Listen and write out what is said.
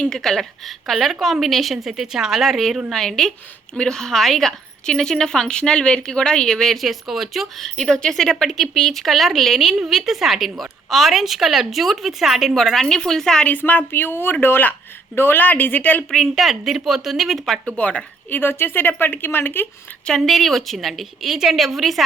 Pink colour. Colour combinations అయితే చాలా rare ఉన్నాయండి. మీరు హాయిగా చిన్న చిన్న ఫంక్షనల్ వేర్కి కూడా వేర్ చేసుకోవచ్చు. ఇది వచ్చేసేటప్పటికి peach colour, linen with satin border. Orange colour, jute with satin border. అన్ని ఫుల్ శారీస్ మా. Pure dola dola digital print అద్దిరిపోతుంది with పట్టు బార్డర్. ఇది వచ్చేసేటప్పటికి మనకి చందేరి వచ్చిందండి. Each and every.